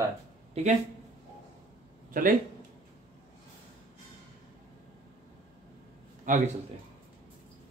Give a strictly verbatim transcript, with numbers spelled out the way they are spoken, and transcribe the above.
है, ठीक है। चले आगे चलते हैं।